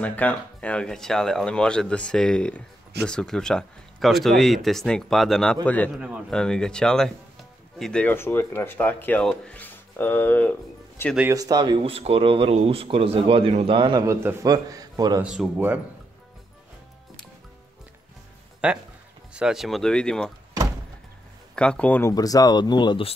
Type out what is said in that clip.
Na kanal. Evo ga ćale, ali može da se uključa. Kao što vidite, sneg pada napolje. Evo mi ga ćale. Ide još uvek na štake, ali će da i ostavi uskoro, vrlo uskoro, za godinu dana, WTF, mora da se obujem. E, sad ćemo da vidimo kako on ubrzava od 0 do